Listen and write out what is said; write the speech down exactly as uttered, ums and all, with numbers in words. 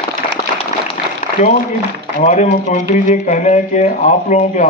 क्योंकि हमारे मुख्यमंत्री जी कहना है कि आप लोगों के।